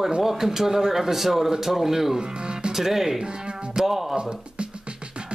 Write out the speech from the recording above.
And welcome to another episode of A Total Noob. Today, Bob.